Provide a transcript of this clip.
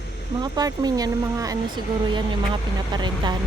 Mga apartment yan, mga ano siguro yan, yung mga pinaparentahan.